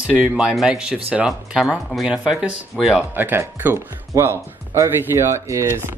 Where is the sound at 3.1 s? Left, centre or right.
Right.